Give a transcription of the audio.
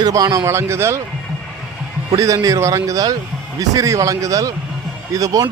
குளிர்பானம் வழங்குதல், குடிதண்ணீர் வழங்குதல், விசிறி வழங்குதல், இது போன்று.